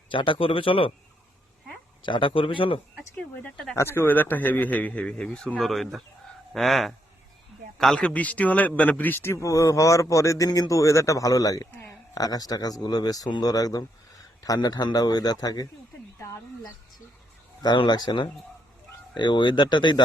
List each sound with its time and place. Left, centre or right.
0.1 s a man's voice: left
2.0 s a man's voice: left
3.8 s speech: left; by 8.1 s centre
8.1 s a man's voice: centre; by 15.6 s left
17.6 s speech: left